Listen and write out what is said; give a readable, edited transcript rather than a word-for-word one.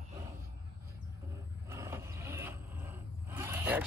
I